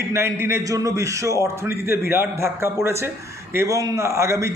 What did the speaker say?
কোভিড-19-এর জন্য বিশ্ব অর্থনীতিতে বিরাট ধাক্কা পড়েছে এবং আগামী।